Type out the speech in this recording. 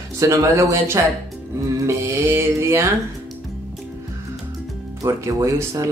So nomás le voy a echar media, porque voy a usar.